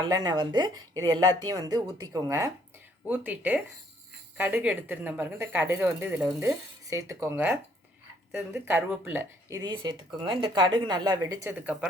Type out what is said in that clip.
நல்லெண்ணெய் வந்து இது எல்லாத்தையும் வந்து ஊற்றிக்கோங்க. ஊற்றிட்டு கடுகு எடுத்திருந்தேன் பாருங்கள், இந்த கடுகை வந்து இதில் வந்து சேர்த்துக்கோங்க. இது வந்து கருவேப்பிலை இதையும் சேர்த்துக்கோங்க. இந்த கடுகு நல்லா வெடித்ததுக்கப்புறம்.